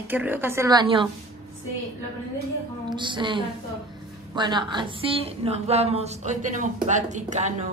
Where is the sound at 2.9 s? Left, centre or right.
Centre.